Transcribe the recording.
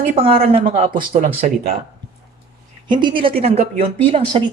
Nang ipangaral ng mga apostol ang salita, hindi nila tinanggap yon bilang salita.